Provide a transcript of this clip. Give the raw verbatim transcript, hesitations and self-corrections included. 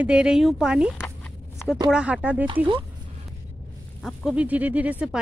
दे रही हूँ पानी, इसको थोड़ा हटा देती हूँ। आपको भी धीरे धीरे से पानी।